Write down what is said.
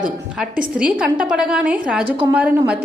అట్టి స్త్రీ కంటపడగానే రాజకుమారుని మతి